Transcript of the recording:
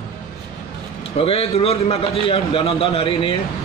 Oke, dulur, terima kasih yang sudah nonton hari ini.